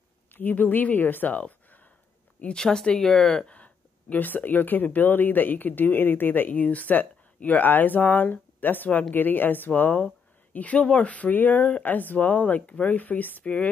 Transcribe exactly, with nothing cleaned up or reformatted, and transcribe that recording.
You believe in yourself. You trust in your, your, your capability that you could do anything that you set your eyes on. That's what I'm getting as well. You feel more freer as well, like very free spirit.